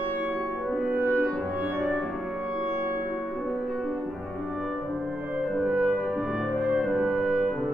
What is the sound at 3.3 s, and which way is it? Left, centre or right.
Music, centre.